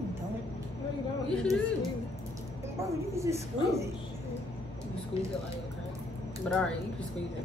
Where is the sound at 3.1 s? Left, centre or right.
Centre.